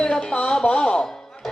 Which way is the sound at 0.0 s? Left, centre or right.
Left.